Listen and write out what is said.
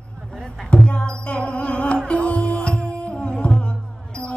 อยากแต่งดิ้ง